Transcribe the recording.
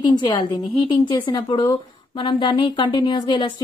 Heating చేయాలి. దీన్ని heating చేసినప్పుడు మనం దాన్ని కంటిన్యూస్ గా ఇలా.